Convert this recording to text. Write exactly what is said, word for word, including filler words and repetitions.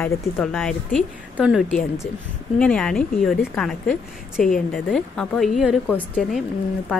ആയിരത്തി തൊള്ളായിരത്തി തൊണ്ണൂറ്റി അഞ്ച്. ഇങ്ങനെയാണ് ഈ ഒരു കണക്ക് ചെയ്യേണ്ടത്. അപ്പോൾ ഈ ഒരു ക്വസ്റ്റ്യന്.